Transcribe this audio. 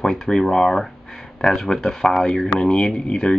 .3 RAR. That's what the file you're going to need. Either